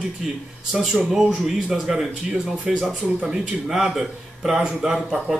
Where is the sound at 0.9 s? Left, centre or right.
Centre.